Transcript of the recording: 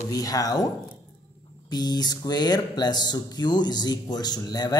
We have p square plus q is equals to 11.